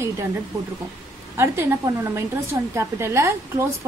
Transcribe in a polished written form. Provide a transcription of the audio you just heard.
800 போட்டிருக்கோம். அடுத்து என்ன பண்ணுவோம்? நம்ம இன்ட்ரெஸ்ட் ஆன் கேபிட்டலை க்ளோஸ்.